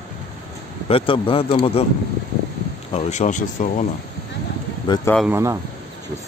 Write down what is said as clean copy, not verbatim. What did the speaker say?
בית הבד המודרני, הראשון של שרונה, בית האלמנה של.